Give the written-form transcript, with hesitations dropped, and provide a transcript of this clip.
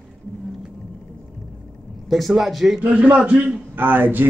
Thanks a lot, G. Thanks a lot, G. All right, G.